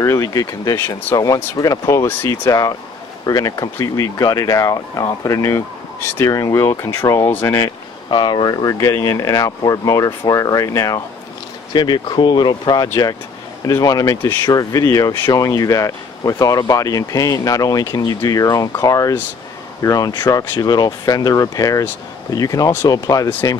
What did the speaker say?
Really good condition. So once we're going to pull the seats out, we're going to completely gut it out, put a new steering wheel controls in it. We're getting an outboard motor for it right now. It's going to be a cool little project. I just want to make this short video showing you that with Autobody and Paint, not only can you do your own cars, your own trucks, your little fender repairs, but you can also apply the same